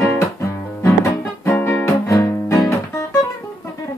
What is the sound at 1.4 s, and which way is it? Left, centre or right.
Music, left.